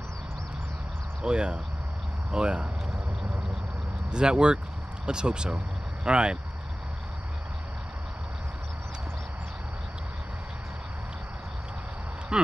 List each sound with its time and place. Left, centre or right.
1.2 s speech: right
4.1 s speech: right
12.3 s speech: centre